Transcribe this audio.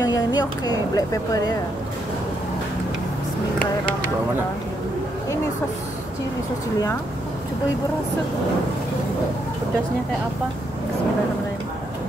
Yang ini oke, black pepper ya. Bismillahirrahmanirrahim. Ini sos cili ya. Coba ibu rasa pedasnya kayak apa. Bismillahirrahmanirrahim.